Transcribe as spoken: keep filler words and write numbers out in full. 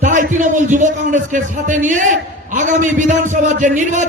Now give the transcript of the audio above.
তাই তৃণমূল যুব কংগ্রেসকে সাথে নিয়ে আগামী বিধানসভার যে নির্বাচন।